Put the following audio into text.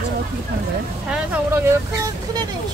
어떻게 파는 거예요? 자연산 우럭 얘 큰 애는.